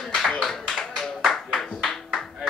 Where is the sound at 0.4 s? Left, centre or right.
Centre.